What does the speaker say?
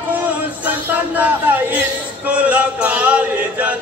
Santana school college.